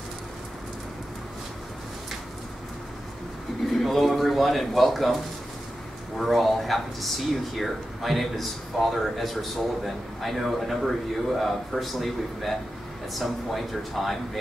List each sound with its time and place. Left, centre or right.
3.6 s a man's voice: centre